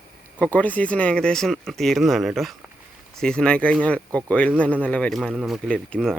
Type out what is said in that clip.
കൊക്കോയുടെ season ഏകദേശം തീർന്നതാണ് കേട്ടോ. സീസണായി കഴിഞ്ഞാൽ കൊക്കോയിൽ നിന്ന് തന്നെ നല്ല വരുമാനം നമുക്ക് ലഭിക്കുന്നതാണ്.